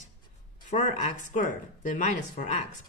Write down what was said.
4x squared, then minus 4x.